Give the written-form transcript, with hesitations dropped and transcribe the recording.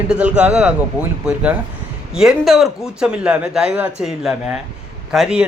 வேண்டுதலுக்காக அங்கே கோயிலுக்கு போயிருக்காங்க. எந்த ஒரு கூச்சம் இல்லாமல், தயவாட்சியம் இல்லாமல் கறி.